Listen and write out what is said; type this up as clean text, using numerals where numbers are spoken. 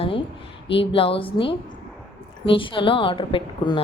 ఈ బ్లౌజ్ని మీషోలో ఆర్డర్ పెట్టుకున్నాను.